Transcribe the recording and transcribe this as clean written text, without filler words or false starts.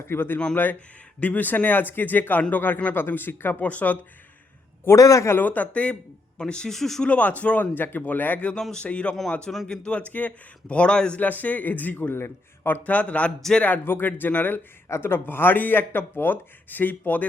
চাকরি বাতিল মামলায় ডিভিশনে আজকে যে কাণ্ড কারখানা প্রাথমিক শিক্ষা পর্ষদ করে দেখালো, তাতে মানে শিশু সুলভ আচরণ যাকে বলে, একদম সেই রকম আচরণ কিন্তু আজকে ভরা এজলাসে এজি করলেন। অর্থাৎ রাজ্যের অ্যাডভোকেট জেনারেল, এতটা ভারী একটা পদ, সেই পদে।